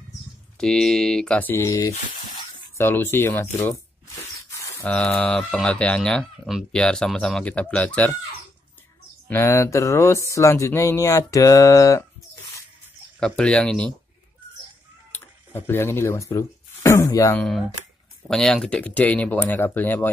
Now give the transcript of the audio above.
dikasih solusi ya Mas Bro, pengertiannya biar sama-sama kita belajar. Nah, terus selanjutnya ini ada kabel yang ini. Kabel yang ini loh Mas Bro. Yang pokoknya yang gede-gede ini pokoknya kabelnya.